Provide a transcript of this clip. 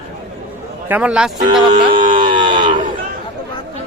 কেমন লাস্ট চিন্তা ভাবনা?